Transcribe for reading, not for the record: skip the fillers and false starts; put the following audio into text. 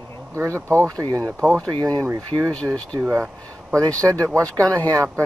There is a postal union. The postal union refuses to, well, they said that what's going to happen.